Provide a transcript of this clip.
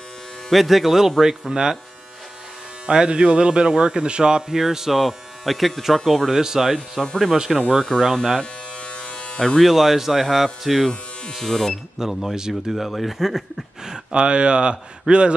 We had to take a little break from that. I had to do a little bit of work in the shop here, so I kicked the truck over to this side. So I'm pretty much going to work around that. I realized I have to, this is a little noisy, we'll do that later. I realized